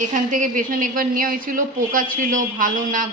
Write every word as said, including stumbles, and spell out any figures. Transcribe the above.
এখান থেকে বেসন একবার নেওয়া হয়েছিল, পোকা ছিল, ভালো না।